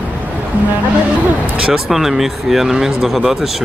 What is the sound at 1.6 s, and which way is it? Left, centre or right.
Speech, centre.